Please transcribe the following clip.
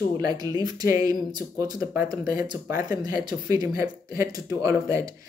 Like lift him to go to the bathroom. They had to bath him, they had to feed him, had to do all of that.